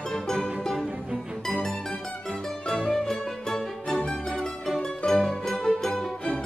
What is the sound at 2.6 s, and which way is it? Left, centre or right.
Music, centre.